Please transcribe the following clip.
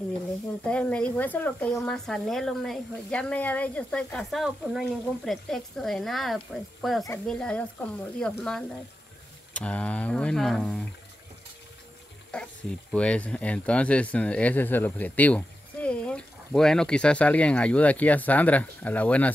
Entonces me dijo, eso es lo que yo más anhelo, me dijo, ya media vez yo estoy casado, pues no hay ningún pretexto de nada, pues puedo servirle a Dios como Dios manda. Ah, bueno. Sí, pues, entonces ese es el objetivo. Sí. Bueno, quizás alguien ayuda aquí a Sandra, a la buena.